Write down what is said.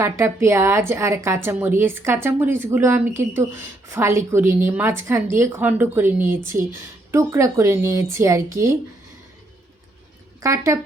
কাটা পেঁয়াজ আর কাঁচামরিচ। কাঁচামরিচগুলো আমি কিন্তু ফালি করিনি, মাঝখান দিয়ে খণ্ড করে নিয়েছি, টুকরা করে নিয়েছি আর কি। কাটা।